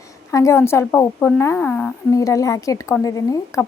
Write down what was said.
ಹಾಗೆ ಒಂದು ಸ್ವಲ್ಪ ಉಪ್ಪನ್ನು ನೀರಲ್ಲಿ ಹಾಕಿ ಇಟ್ಕೊಂಡಿದ್ದೀನಿ. ಕಪ್.